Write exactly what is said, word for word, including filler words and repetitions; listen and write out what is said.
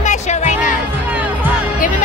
My shirt right now. Give me my.